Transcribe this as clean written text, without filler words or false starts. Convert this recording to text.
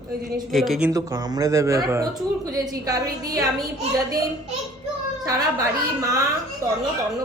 ওই জিনিসগুলো। একে কিন্তু কামড়ে দেবে এবার। প্রচুর খুঁজেছি, কাবেরী দি, আমি, পূজা দি, সারা বাড়ি, মা, তন্ন তন্ন।